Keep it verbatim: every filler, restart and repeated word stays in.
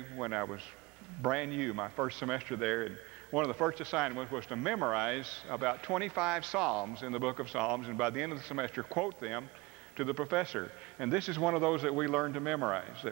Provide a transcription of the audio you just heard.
When I was brand new, my first semester there, and one of the first assignments was to memorize about twenty-five Psalms in the book of Psalms, and by the end of the semester, quote them to the professor. And this is one of those that we learned to memorize.